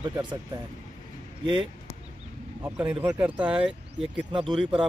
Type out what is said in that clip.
पे कर सकते हैं। ये आपका निर्भर करता है ये कितना दूरी पर आप।